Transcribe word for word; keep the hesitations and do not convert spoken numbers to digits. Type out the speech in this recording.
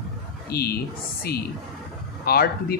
E C R to the.